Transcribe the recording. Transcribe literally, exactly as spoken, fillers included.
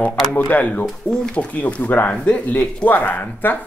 Al modello un pochino più grande, le quaranta.